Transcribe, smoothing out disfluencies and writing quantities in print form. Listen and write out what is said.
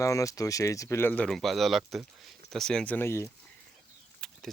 नाव नसतो, शेळीच्या पिल्लाला धरून पाजावं लागतं, तसं यांचं नाही आहे. ते.